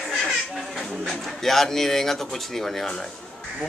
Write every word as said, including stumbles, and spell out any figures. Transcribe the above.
प्यार नहीं रहेगा तो कुछ नहीं होने वाला है।